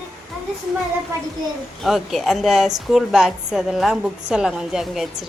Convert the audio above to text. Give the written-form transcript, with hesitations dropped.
வந்து சும்மா ஏதாவது படிக்கிறது. ஓகே, அந்த ஸ்கூல் பேக்ஸ் அதெல்லாம் புக்ஸ் எல்லாம் கொஞ்சம் அங்கே வச்சிருக்கு.